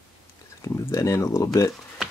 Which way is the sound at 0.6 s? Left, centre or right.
Left.